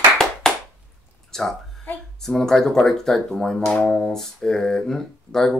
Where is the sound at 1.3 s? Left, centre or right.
Centre.